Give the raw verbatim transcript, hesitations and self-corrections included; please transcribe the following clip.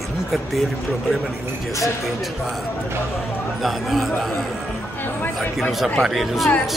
Nunca teve problema nenhum de acidente na, na, na, na, aqui nos aparelhos nossos.